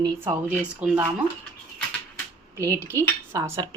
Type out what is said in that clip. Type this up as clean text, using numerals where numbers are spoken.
Serve చేసుకుందాము ప్లేట్కి, saucer.